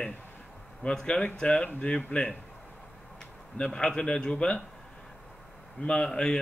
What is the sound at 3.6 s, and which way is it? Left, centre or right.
A man's voice, centre.